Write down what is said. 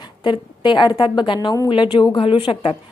तर ते अर्थात बघा 9 मुलं जेवू घालू शकतात.